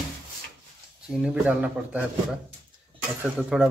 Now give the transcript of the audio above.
चीनी भी डालना पड़ता है थोड़ा, ऐसे तो थोड़ा।